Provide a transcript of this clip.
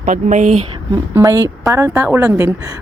Pag may parang tao lang din.